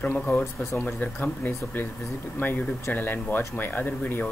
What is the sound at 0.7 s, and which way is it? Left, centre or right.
Speech, left.